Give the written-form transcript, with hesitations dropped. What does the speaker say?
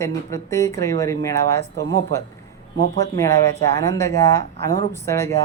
त्यांनी प्रत्येक रविवारी मेळावा असतो मोफत. मोफत मेळाव्याचा आनंद घ्या, अनुरूप स्थळ घ्या.